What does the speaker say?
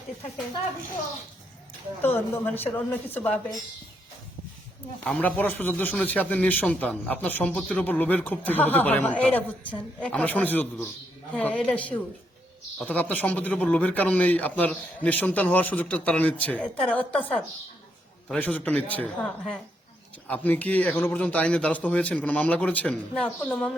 থাকে তো অন্য মানুষের অন্য কিছু ভাবে। আমরা পরস্পর যতদূর শুনেছি আপনি নিঃসন্তান, আপনার সম্পত্তির উপর লোভের ক্ষোভ থেকে হতে পারে এমনটা। এটা বুঝছেন। আমরা শুনেছি যতদূর। হ্যাঁ, এটা শিওর। অর্থাৎ আপনার সম্পত্তির উপর লোভের কারণেই আপনার নিঃসন্তান হওয়ার সুযোগটা তারা নিচ্ছে। তারা অত্যাচার। তারা এই সুযোগটা নিচ্ছে। হ্যাঁ হ্যাঁ। আপনি কি এখনো পর্যন্ত আইনের দ্বারস্থ হয়েছেন, কোনো মামলা করেছেন? না, কোনো মামলা।